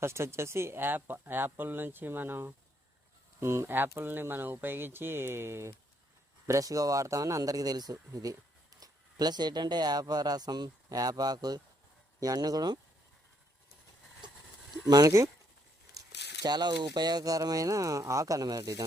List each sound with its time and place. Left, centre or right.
0.0 s speech: right
6.5 s speech: right
14.2 s horse: right
14.8 s speech: right